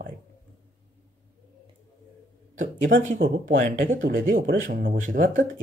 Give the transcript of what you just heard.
5। তো এবার কী করবো, পয়েন্টটাকে তুলে দিয়ে উপরে শূন্য বসিয়ে দেবো, অর্থাৎ।